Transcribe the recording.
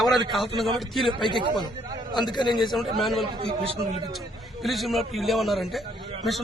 ఎవరు అది కాలుతుంది కాబట్టి తీలే పైకి ఎక్కిపోను. అందుకని ఏం చేసామంటే మాన్యువల్ మిషన్ పిలిపించాం. పిలిచినప్పుడు వీళ్ళు ఏమన్నారంటే మిషన్.